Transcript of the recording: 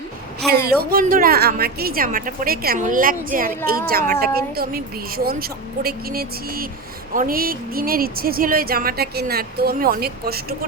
Hello বন্ধুরা, আমাকে এই জামাটা পরে কেমন লাগছে? আর এই জামাটা কিন্তু আমি ভীষণ শখ করে কিনেছি, অনেক দিনের ইচ্ছে ছিল এই জামাটা কেনার, তো আমি অনেক কষ্ট করে।